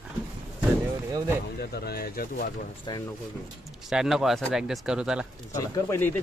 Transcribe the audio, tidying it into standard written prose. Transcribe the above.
चल, येऊ दे, येऊ दे. तर याच्यात वाजवा, स्टँड नको घेऊ. स्टँड नको, असंच ॲडजस्ट करू, चला. चेक कर पहिले इथे.